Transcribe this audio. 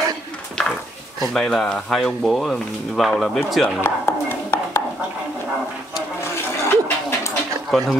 Hôm nay là hai ông bố vào làm bếp trưởng. Còn thằng